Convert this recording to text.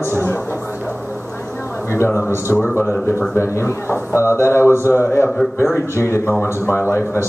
We've done on this tour, but at a different venue. That I was a very jaded moment in my life, and I